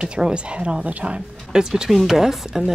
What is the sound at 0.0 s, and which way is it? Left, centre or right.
A woman's voice, right.